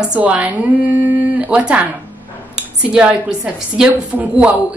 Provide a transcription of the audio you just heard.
So watano. Sijawahi kulisafisha, sijawahi kufungua.